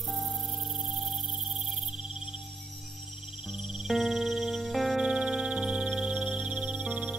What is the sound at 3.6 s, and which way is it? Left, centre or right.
Music, centre.